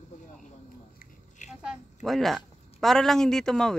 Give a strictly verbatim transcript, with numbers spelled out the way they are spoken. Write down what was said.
Wala. Para lang hindi tumawid.